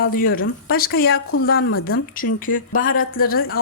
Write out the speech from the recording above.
Alıyorum. Başka yağ kullanmadım. Çünkü baharatları